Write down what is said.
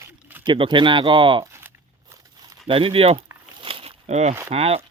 เก็บดอกแคนาก็ได้นิดเดียว เออ หา